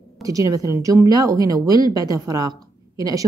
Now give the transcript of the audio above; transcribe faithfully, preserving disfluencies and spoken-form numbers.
تجينا مثلا جملة وهنا will بعدها فراغ. هنا أشوف.